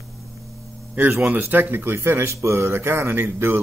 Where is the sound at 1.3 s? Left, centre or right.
Right.